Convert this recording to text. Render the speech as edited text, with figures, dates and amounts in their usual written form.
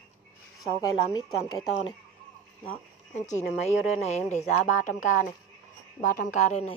6 cây lá mít toàn cây to này. Đó, anh chị nào mà yêu đơn này em để giá 300k này. 300k đơn này.